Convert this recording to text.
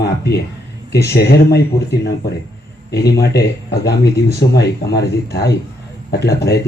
આપીએ કે શહેરમાં પૂરતી ન પડે, એની માટે આગામી દિવસોમાં અમારાથી થાય આટલા પ્રયત્ન.